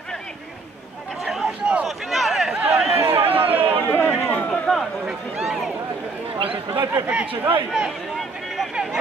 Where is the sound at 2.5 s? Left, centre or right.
Right.